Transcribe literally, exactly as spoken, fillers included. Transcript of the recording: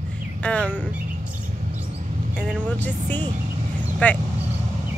Um, and then we'll just see. But